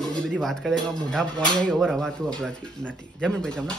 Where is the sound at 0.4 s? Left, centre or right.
Centre.